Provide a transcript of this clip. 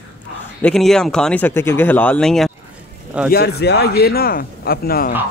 लेकिन ये हम खा नहीं सकते क्योंकि हलाल नहीं है। यार ज़िया, ये ना अपना।